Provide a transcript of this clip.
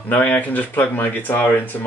Knowing I can just plug my guitar into